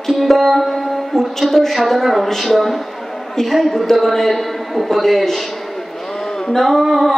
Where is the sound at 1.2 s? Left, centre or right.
Centre.